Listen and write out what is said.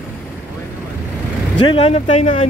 Jel, hanap tayo ng ano.